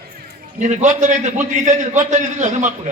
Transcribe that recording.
ನಿನಗೆ ಗೊತ್ತೈತೆ, ಬುದ್ಧಿ ಐತೆ, ನಿನಗೆ ಗೊತ್ತಾಗಿದ್ರೆ ಅದು ಮಕ್ಕಳು.